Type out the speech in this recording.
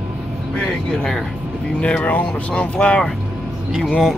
Very good hair. If you've never owned a sunflower, you won't